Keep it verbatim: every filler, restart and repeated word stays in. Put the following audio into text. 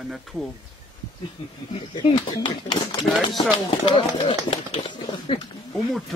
Na twelve. Naisa upa umuto.